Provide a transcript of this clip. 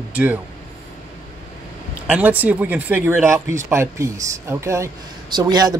Do. And let's see if we can figure it out piece by piece, okay? So we had the